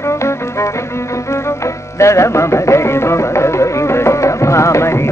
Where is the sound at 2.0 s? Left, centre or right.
Left.